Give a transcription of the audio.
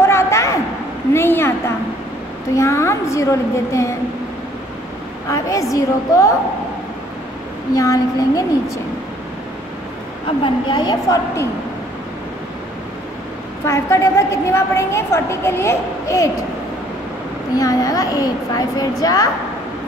आता है? नहीं आता, तो यहाँ हम 0 लिख देते हैं। अब इस 0 को यहाँ लिख लेंगे नीचे। अब बन गया ये 40। 5 का टेबल कितनी बार पढ़ेंगे 40 के लिए? 8, तो यहाँ आ जाएगा 8, 5 8 जा।